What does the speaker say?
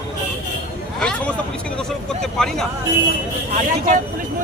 আমি সমস্ত পুলিশকে দোষারোপ করতে পারি না। পুলিশ।